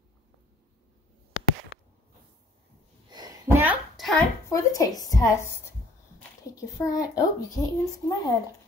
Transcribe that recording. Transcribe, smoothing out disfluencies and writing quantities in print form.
Now, time for the taste test. Take your fry. Oh, you can't even see my head.